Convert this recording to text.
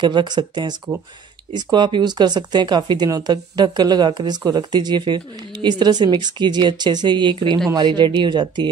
कर रख सकते हैं इसको। इसको आप यूज़ कर सकते हैं काफ़ी दिनों तक। ढक्कन लगाकर इसको रख दीजिए, फिर इस तरह से मिक्स कीजिए अच्छे से, ये क्रीम हमारी रेडी हो जाती है।